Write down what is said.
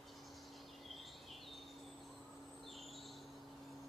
(no speech)